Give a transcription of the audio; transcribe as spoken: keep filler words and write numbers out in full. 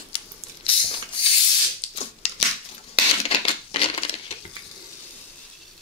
(no speech)